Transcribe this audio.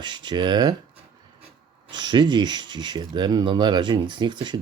37, no na razie nic nie chce się.